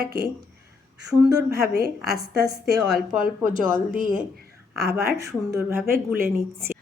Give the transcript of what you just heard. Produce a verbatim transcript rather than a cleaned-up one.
সুন্দরভাবে আস্তে আস্তে অল্প অল্প জল দিয়ে আবার সুন্দরভাবে গুলে নিচ্ছে।